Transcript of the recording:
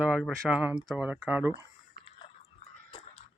ಪ್ರಶಾಂತವಾದ ಕಾಡು.